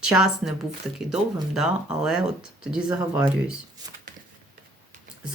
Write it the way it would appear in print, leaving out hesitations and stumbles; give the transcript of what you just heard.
Час не був такий довгим, да, але от тоді заговарююсь.